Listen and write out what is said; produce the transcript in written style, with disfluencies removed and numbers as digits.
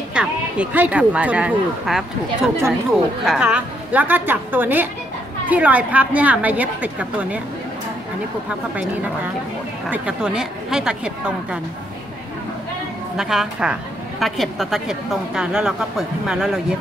กลับให้ถูกชนถูก พับถูก ถูกชนถูกนะคะ แล้วก็จับตัวนี้ ที่รอยพับเนี่ยค่ะมาเย็บติดกับตัวนี้ อันนี้ครูพับเข้าไปนี่นะคะ ติดกับตัวนี้ให้ตะเข็บตรงกัน นะคะ ค่ะ ตะเข็บต่อตะเข็บตรงกันแล้วเราก็เปิดขึ้นมาแล้วเราเย็บ